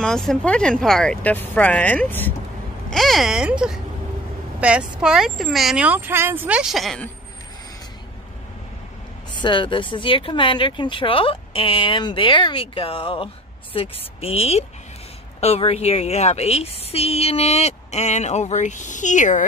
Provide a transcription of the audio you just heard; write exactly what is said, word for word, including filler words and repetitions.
Most important part, the front, and best part, the manual transmission. So this is your commander control, and there we go. Six speed. Over here you have A C unit, and over here